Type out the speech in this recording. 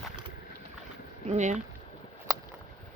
Ні.